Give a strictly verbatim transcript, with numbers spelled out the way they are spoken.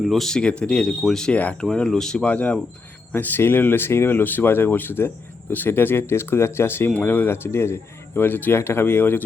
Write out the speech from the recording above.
লস্যি খেতে, ঠিক আছে। গলসি এত মানে লস্যি পাওয়া যায়, মানে সেই লেভেলে সেই লেভেল লস্যি পাওয়া যায় গলসিতে। তো সেটা আজকে টেস্ট করে যাচ্ছি আর সেই মজা করে যাচ্ছি, ঠিক আছে। এবার যে তুই একটা খাবি, এবার।